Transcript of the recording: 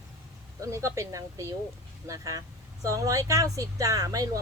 ต้นนี้ก็เป็นนางพลิ้วนะคะ290จ้าไม่รวม